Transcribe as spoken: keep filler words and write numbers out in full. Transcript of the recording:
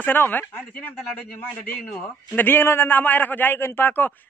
Seno me. Ando chinem tan ladu jima ando ding nu ho. Ende dieng no ama era ko jai ko in pa ko.